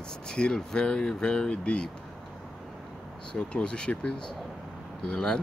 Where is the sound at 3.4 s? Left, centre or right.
Centre.